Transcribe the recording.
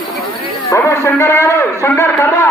బాబు శంకర్ గారు, శంకర్ కర్ర.